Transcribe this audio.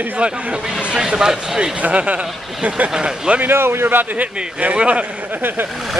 He's like, Leave the streets about the streets. All right, let me know when you're about to hit me, and we'll.